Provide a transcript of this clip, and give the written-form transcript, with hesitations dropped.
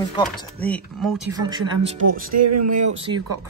We've got the multifunction M Sport steering wheel, so you've got